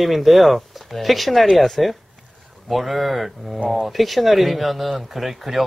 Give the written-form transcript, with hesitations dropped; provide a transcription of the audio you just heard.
게임인데요. 네. 픽셔나리 아세요? 뭐를 픽셔나리 그리면은 그려.